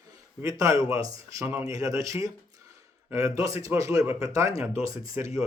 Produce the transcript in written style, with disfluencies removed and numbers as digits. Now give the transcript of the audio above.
Вітаю вас, шановні глядачі. Досить важливе питання, досить серйозне.